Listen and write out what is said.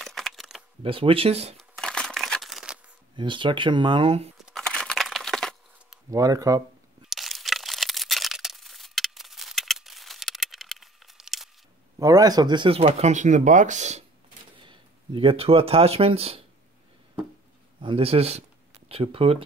Best wishes. Instruction manual. Water cup. Alright, so this is what comes in the box. You get two attachments, and this is to put